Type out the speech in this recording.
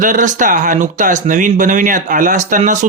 सदर रस्ता हा नुकताच नवीन बनविण्यात आला असताना.